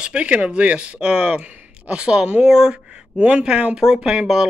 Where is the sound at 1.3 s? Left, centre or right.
Right.